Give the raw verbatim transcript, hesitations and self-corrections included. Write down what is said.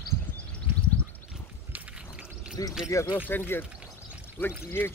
These videos will send you a link to YouTube.